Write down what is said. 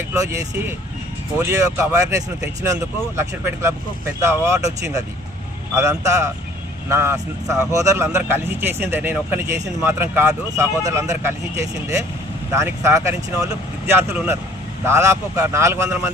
లో చేసి పోలియో యొక్క అవేర్నెస్ను తెచ్చినందుకు లక్సెట్టిపేట క్లబ్కు పెద్ద అవార్డు వచ్చింది. అదంతా నా సహోదరులు అందరూ కలిసి చేసిందే, నేను ఒక్కని చేసింది మాత్రం కాదు. సహోదరులు అందరూ కలిసి చేసిందే. దానికి సహకరించిన వాళ్ళు విద్యార్థులు ఉన్నారు. దాదాపు ఒక 400 మంది.